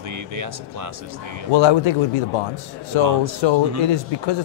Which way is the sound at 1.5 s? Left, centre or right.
Left.